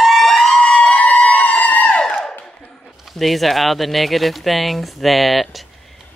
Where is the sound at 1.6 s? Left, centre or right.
Left.